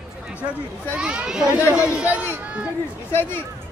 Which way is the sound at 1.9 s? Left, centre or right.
Centre.